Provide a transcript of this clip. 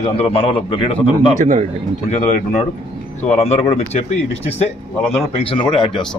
అందరూ మన వాళ్ళ లీడర్స్ అందరూ ఉన్నారు, మునిచంద్రారెడ్డి ఉన్నాడు. సో వాళ్ళందరూ కూడా మీకు చెప్పి లిస్ట్ ఇస్తే వాళ్ళందరూ పెన్షన్ కూడా యాడ్ చేస్తాం.